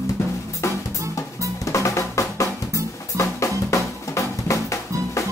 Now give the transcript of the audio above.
(no speech)